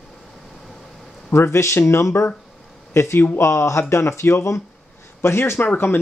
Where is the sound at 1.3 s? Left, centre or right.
Left.